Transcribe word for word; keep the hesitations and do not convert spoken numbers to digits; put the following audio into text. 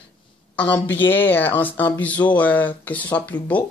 En biais, en, en biseau, euh, que ce soit plus beau.